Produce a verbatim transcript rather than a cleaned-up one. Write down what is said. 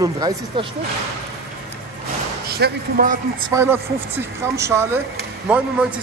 das Stück. Cherry-Tomaten zweihundertfünfzig Gramm Schale, neunundneunzig.